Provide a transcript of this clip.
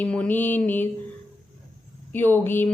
मुनी योगी.